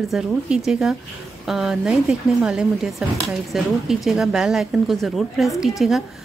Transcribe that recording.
ज़रूर कीजिएगा। नए देखने वाले मुझे सब्सक्राइब ज़रूर कीजिएगा, बेल आइकन को ज़रूर प्रेस कीजिएगा।